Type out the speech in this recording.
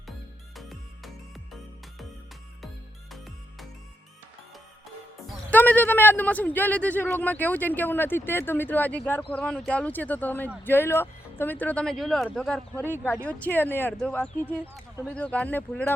તો મિત્રો, તમે આજનું મોસમ જોઈ લીધું છે વ્લોગમાં, કેવું છે ને કેવું નથી તે. તો મિત્રો, આજે ગાર ખોરવાનું ચાલુ છે, તો તમે જોઈ લો. તો મિત્રો, તમે જોઈ લો, અડધો ગાર ખોરી કાઢ્યો છે અને અડધો બાકી છે. તો મિત્રો, ગારને ફૂલડા.